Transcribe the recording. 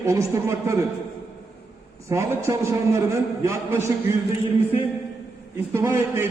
Oluşturmaktadır. Sağlık çalışanlarının yaklaşık %20'si istifa etmeyi